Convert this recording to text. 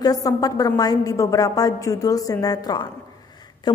Sempat bermain di beberapa judul sinetron.